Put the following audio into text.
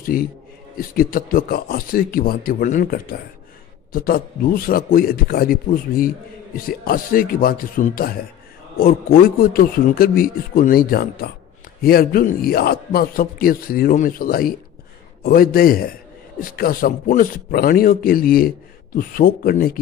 ही इसके तत्व का आश्चर्य की भांति वर्णन करता है तथा दूसरा कोई अधिकारी पुरुष भी इसे आश्चर्य की भांति सुनता है और कोई कोई तो सुनकर भी इसको नहीं जानता। हे अर्जुन, ये आत्मा सबके शरीरों में सदा ही अवैध है। इसका संपूर्ण प्राणियों के लिए तू शोक करने की।